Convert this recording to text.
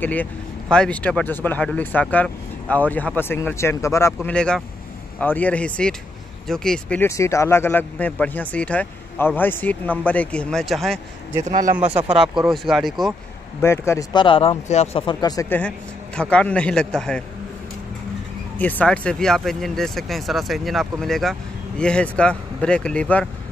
के लिए 5 step adjustable hydraulic साकर और यहाँ पर single chain cover आपको मिलेगा। और ये रही सीट, जो कि स्प्लिट सीट अलग अलग में बढ़िया सीट है। और भाई सीट नंबर 1 ही है। मैं चाहे जितना लंबा सफ़र आप करो इस गाड़ी को बैठकर इस पर आराम से आप सफ़र कर सकते हैं, थकान नहीं लगता है। इस साइड से भी आप इंजन देख सकते हैं, इस तरह से इंजन आपको मिलेगा। ये है इसका ब्रेक लीवर।